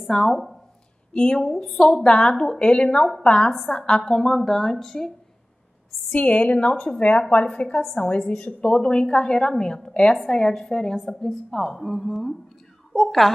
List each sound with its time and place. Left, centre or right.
0.0 s speech: centre
1.1 s speech: centre
1.4 s speech: centre
1.9 s a woman's voice: centre
6.1 s a woman's voice: left; by 13.3 s centre